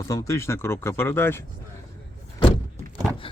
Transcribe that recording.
Автоматична коробка передач.